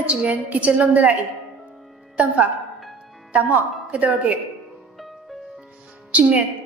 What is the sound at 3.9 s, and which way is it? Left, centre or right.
Speech, right.